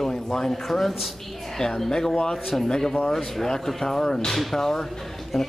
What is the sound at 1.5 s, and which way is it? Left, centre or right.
Speech, centre.